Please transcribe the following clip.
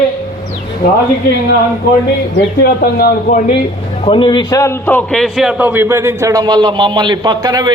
రాజకీయంగా అనుకోండి, వ్యక్తిగతంగా అనుకోండి, కొన్ని విషయాలతో కేసీఆర్తో విభేదించడం వల్ల మమ్మల్ని పక్కన.